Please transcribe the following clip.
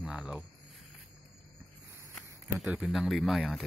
Ngalau. Hotel bintang 5 yang ada.